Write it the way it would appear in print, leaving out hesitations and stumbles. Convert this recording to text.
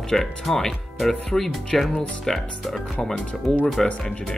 Object type, there are three general steps that are common to all reverse engineering.